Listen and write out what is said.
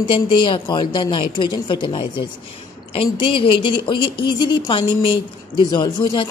Then they are called the nitrogen fertilizers and they readily, और ये easily पानी में डिज़ोल्व हो जाते।